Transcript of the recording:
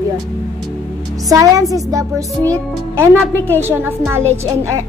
Science is the pursuit and application of knowledge and